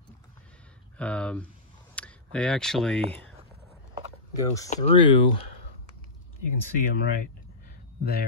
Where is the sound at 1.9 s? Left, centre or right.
Centre.